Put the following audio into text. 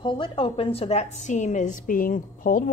Pull it open so that seam is being pulled.